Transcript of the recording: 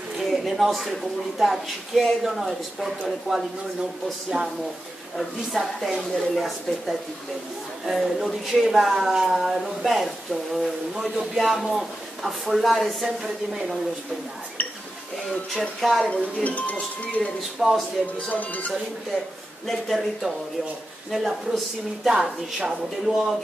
Che le nostre comunità ci chiedono e rispetto alle quali noi non possiamo disattendere le aspettative. Lo diceva Roberto, noi dobbiamo affollare sempre di meno gli ospedali e cercare, voglio dire, di costruire risposte ai bisogni di salute nel territorio, nella prossimità, diciamo, dei luoghi.